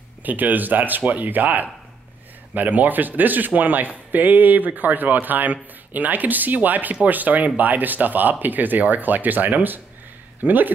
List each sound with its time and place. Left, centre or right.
0.2 s a man's voice: right